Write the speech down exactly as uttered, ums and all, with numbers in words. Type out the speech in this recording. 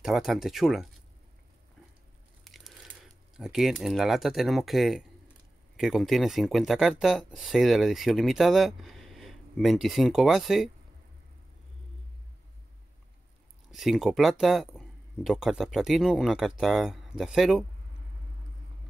Está bastante chula. Aquí en, en la lata tenemos que, que contiene cincuenta cartas, seis de la edición limitada, veinticinco bases, cinco plata, dos cartas platino, una carta de acero.